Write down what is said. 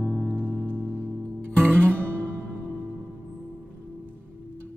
(no speech)